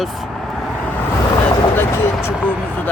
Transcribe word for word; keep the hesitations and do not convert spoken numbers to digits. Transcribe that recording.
Evet, buradaki çubuğumuzu da